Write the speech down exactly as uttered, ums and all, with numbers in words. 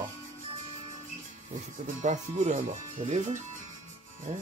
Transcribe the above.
Você tem que estar segurando, ó, beleza? É.